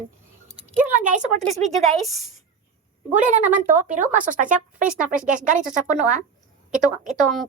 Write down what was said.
Yun lang guys, support this video guys. Gulay lang naman to, pero masustansya, fresh na fresh guys. Galing sa puno ah. Itong